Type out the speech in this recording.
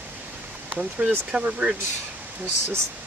Going through this covered bridge. It's just